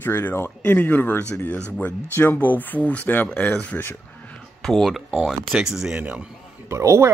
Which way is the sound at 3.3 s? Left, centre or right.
Centre.